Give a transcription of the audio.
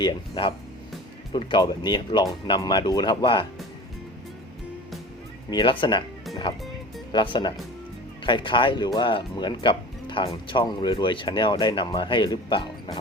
รียญนะครับ รุ่นเก่าแบบนี้ลองนำมาดูนะครับว่า มีลักษณะนะครับ ลักษณะ คล้ายๆ หรือว่าเหมือนกับทางช่องรวยๆ Channel ได้นำมาให้หรือเปล่านะครับ